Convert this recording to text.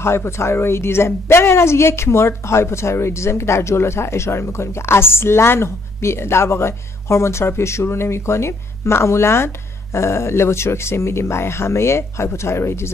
Hypothyroidism، به غیر از یک مورد hypothyroidism که در جلوتر اشاره می‌کنیم که اصلا در واقع hormone therapy شروع نمی کنیم، معمولا levothyroxine می‌دیم برای همه hypothyroidism.